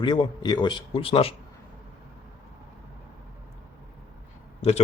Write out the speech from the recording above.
Вліво, і ось пульс наш. Для цього